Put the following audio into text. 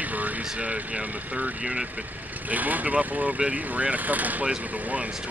He's in the third unit, but they moved him up a little bit. He even ran a couple plays with the ones.